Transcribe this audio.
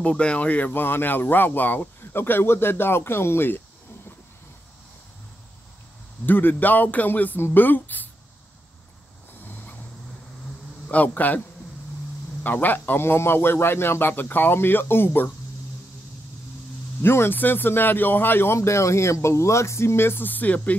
Down here at Von Alley Rottweiler. Okay, what that dog come with? Do the dog come with some boots? Okay. All right, I'm on my way right now. I'm about to call me a Uber. You're in Cincinnati, Ohio. I'm down here in Biloxi, Mississippi.